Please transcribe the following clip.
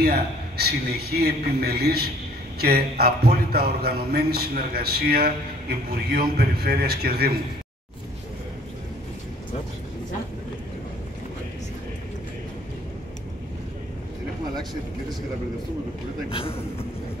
Μια συνεχή, επιμελής και απόλυτα οργανωμένη συνεργασία Υπουργείων, Περιφέρειας και Δήμου. Δεν έχουμε αλλάξει ετικέτες και θα μπερδευτούμε, το πρωί ήταν.